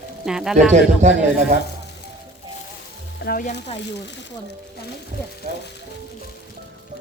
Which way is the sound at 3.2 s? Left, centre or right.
Left.